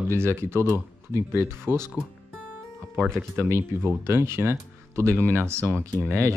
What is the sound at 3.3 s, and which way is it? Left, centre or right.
Speech, right.